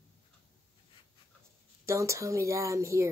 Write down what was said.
Don't tell me that I'm here.